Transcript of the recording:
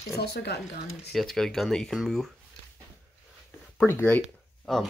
It's also got guns. Yeah, it's got a gun that you can move. Pretty great.